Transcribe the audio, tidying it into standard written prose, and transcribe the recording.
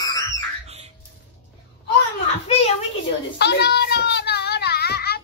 On my feet, we can do this. Hold on.